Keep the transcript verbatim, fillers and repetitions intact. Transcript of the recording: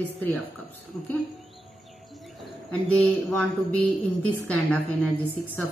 Three of Cups. Okay, and they want to be in this kind of energy, Six of